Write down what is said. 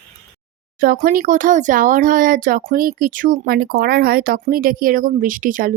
যখনই কোথাও যাওয়ার হয় আর যখনই কিছু মানে করার হয় তখনই দেখি এরকম বৃষ্টি চালু।